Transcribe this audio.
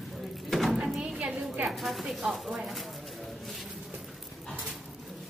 อันนี้อย่าลืมแกะพลาสติกออกด้วยนะคะ